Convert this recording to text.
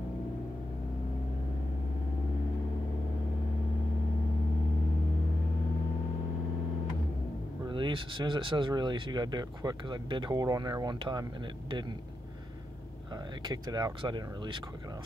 Release. As soon as it says release, you got to do it quick, because I did hold on there one time and it didn't. It kicked it out because I didn't release quick enough.